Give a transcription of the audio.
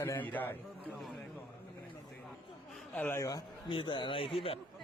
ที่ดีได้ อะไรวะ มีแต่อะไรที่แบบ